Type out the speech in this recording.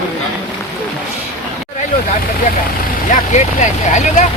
હાલ્યો જા, એટલે દેખાય. ત્યાં કેટલાય છે. હાલ્યો જા.